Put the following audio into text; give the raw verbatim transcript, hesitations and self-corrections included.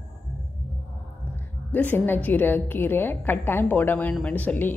இது சின்ன சீரக கீரை கட்டாயம் போட வேணுமென்னு சொல்லி.